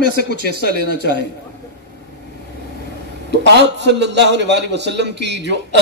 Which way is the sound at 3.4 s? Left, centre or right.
Right.